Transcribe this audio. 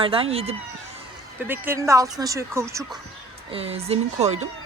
7 bebeklerin de altına şöyle kauçuk zemin koydum.